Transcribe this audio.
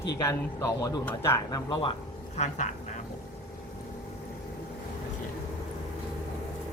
ธีการต่อหัวดูดหัวจ่ายนะครับระหว่างข้างสระนะครับผม โอเค